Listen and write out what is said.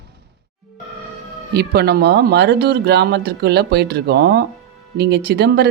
இப்போ நம்ம மருதூர் கிராமத்திற்குள்ளே போயிட்டுருக்கோம். நீங்கள் சிதம்பரம்.